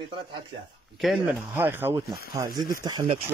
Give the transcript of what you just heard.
تاع ثلاثة. كاين منها. هاي خاوتنا، هاي زيد افتح لنا.